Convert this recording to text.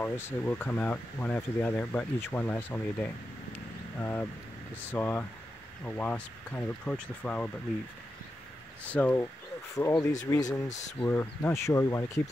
It will come out one after the other, but each one lasts only a day. Just saw a wasp kind of approach the flower but leave. So for all these reasons, we're not sure we want to keep